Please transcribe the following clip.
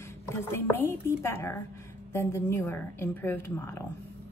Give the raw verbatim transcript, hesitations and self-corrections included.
because they may be better than the newer improved model.